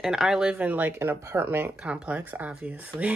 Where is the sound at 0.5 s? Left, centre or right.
Right.